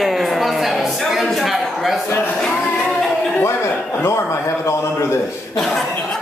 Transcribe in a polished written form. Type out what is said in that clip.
You're supposed to have a skin-tight dress on. Wait a minute. Norm, I have it on under this.